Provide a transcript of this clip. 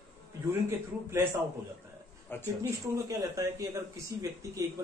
Urine के through flash out हो जाता है। किडनी स्टोन का क्या रहता है कि अगर किसी व्यक्ति के एक बार